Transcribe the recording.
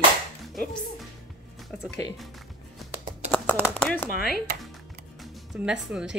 Oops, that's okay. So here's mine. It's a mess on the table.